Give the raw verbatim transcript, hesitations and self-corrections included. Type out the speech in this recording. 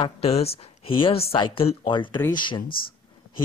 Factors, hair cycle alterations.